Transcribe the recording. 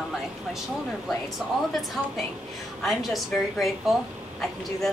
My shoulder blade. So all of it's helping. I'm just very grateful I can do this.